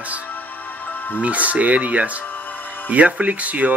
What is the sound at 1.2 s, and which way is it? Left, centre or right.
A man's voice, right.